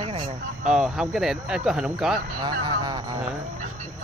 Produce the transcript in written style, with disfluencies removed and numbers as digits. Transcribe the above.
Cái này nè. Ờ không, cái này có hình không có. À. À.